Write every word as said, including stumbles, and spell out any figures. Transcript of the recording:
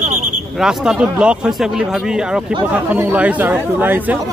ৰাস্তাটো ব্লক হৈছে বুলি ভাবি আৰক্ষী প্ৰশাসনো ওলাই আহিছে, আৰক্ষী ওলাই আহিছে।